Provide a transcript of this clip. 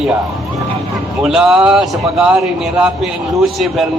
Mula sa pag-aari ni Rafi and Lucy Bernal.